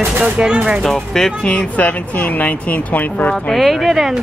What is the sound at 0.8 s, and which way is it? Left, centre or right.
Speech, centre.